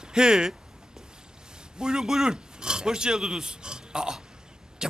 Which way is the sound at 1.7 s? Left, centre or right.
Centre.